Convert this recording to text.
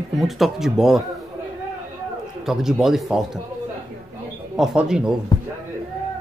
Com muito toque de bola. Toque de bola e falta. Ó, falta de novo.